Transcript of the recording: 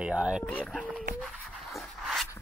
Ja etin.